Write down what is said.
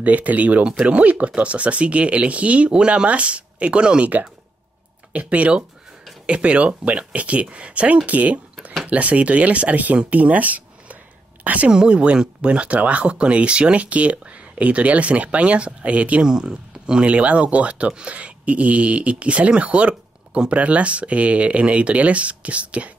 De este libro, pero muy costosas, así que elegí una más económica. Espero, bueno, es que, ¿saben qué? Las editoriales argentinas hacen muy buenos trabajos con ediciones que editoriales en España tienen un elevado costo y sale mejor comprarlas en editoriales que